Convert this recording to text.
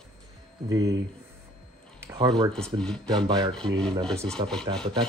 The hard work that's been done by our community members and stuff like that. But